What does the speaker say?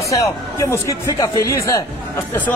Céu, que o mosquito fica feliz, né? As pessoas.